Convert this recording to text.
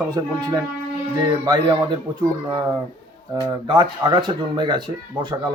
মশাই বলছিলেন যে বাইরে আমাদের প্রচুর গাছ আগাছা জন্মে গেছে বর্ষাকাল।